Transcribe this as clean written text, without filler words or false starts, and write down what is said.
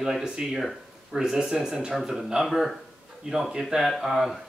You like to see your resistance in terms of a number. You don't get that on